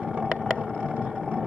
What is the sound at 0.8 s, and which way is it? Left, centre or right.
Vehicle, right.